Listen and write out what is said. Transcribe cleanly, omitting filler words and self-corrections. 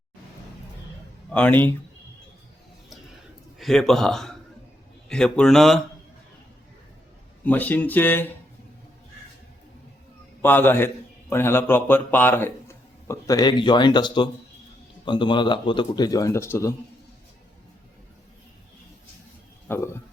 आणि हे पहा, हे पूर्ण मशीनचे पाग आहेत, पण ह्याला प्रॉपर पार आहेत. फक्त एक जॉईंट असतो, पण तुम्हाला दाखवतो कुठे जॉईंट असतो तो. हा बघा.